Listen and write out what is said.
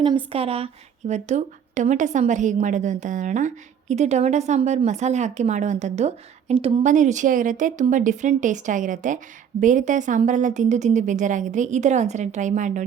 ನಮಸ್ಕಾರ. ಇವತ್ತು ಟೊಮೆಟೊ ಸಾಂಬಾರು ಹೇಗೆ ಮಾಡೋದು ಅಂತ ನೋಡೋಣ. ಇದು ಟೊಮೆಟೊ ಸಾಂಬಾರು ಮಸಾಲೆ ಹಾಕಿ ಮಾಡುವಂಥದ್ದು ಆ್ಯಂಡ್ ತುಂಬಾ ರುಚಿಯಾಗಿರುತ್ತೆ, ತುಂಬ ಡಿಫ್ರೆಂಟ್ ಟೇಸ್ಟ್ ಆಗಿರುತ್ತೆ. ಬೇರೆ ಥರ ಸಾಂಬಾರೆಲ್ಲ ತಿಂದು ತಿಂದು ಬೇಜಾರಾಗಿದ್ದರೆ ಈ ಥರ ಒಂದ್ಸರಿ ಟ್ರೈ ಮಾಡಿ ನೋಡಿ.